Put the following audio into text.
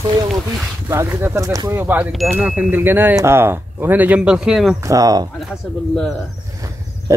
شوية وما فيش، بعد كده تلقى شوية، وبعد كده هناك عند القنايه. وهنا جنب الخيمة. على حسب.